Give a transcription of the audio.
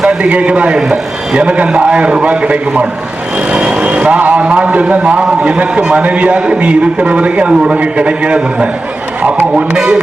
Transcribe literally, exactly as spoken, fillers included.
பொண்டாட்டி கேட்கிறா என்ன, எனக்கு அந்த ஆயிரம் ரூபாய் கிடைக்குமான்னு. நான் நான் சொன்னேன், நான் எனக்கு மனைவியாக நீ இருக்கிற வரைக்கும் அது உனக்கு கிடைக்காதுன்னு. அப்ப உன்னையே.